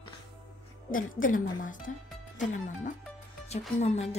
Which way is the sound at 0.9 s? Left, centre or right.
Left.